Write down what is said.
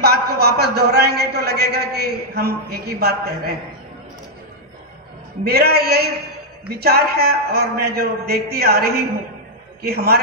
बात को वापस दोहराएंगे तो लगेगा कि हम एक ही बात कह रहे हैं। मेरा यही विचार है और मैं जो देखती आ रही हूँ कि हमारे।